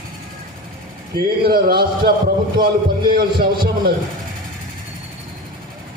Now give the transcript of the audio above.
కేంద్ర రాష్ట్ర ప్రభుత్వాలు పనిచేయవలసిన అవసరం ఉన్నది.